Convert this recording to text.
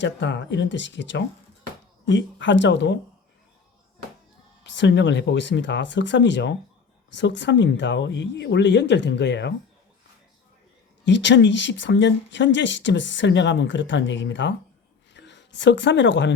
않다 이런 뜻이겠죠. 이 한자어도 설명을 해보겠습니다. 석삼이죠. 석삼입니다. 원래 연결된 거예요. 2023년 현재 시점에서 설명하면 그렇다는 얘기입니다. 석삼이라고 하는